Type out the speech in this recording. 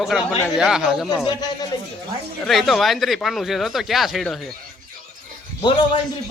Programme બનાવી. હા હા, જમાવટ. અરે, એ તો વાંદરી પાનું છે, તો ક્યાં છેડો છે? બોલો વાંદરી.